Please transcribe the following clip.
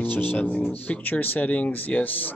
Picture settings. Picture settings, yes.